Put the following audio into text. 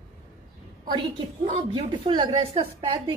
और ये कितना ब्यूटीफुल लग रहा है, इसका स्पैट।